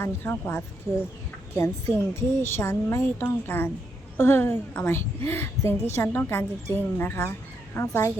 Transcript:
ข้างขวาคือเขียนสิ่งที่ฉันไม่ต้องการ เอ้ย เอาใหม่ สิ่งที่ฉันต้องการจริง ๆนะคะ ข้างซ้าย